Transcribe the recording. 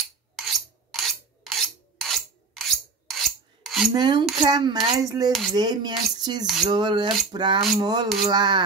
Nunca mais levei minhas tesouras pra molar.